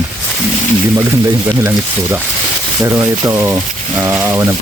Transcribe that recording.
Hindi maganda yung kanilang itsura. Pero ito, awa ng